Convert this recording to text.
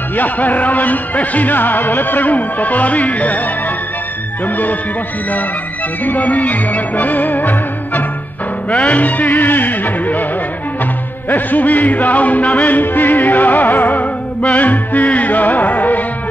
Y aferrado, empecinado, le pregunto todavía, tembloroso y vacilante, vida mía, ¿me querés? Mentira, es su vida una mentira, mentira.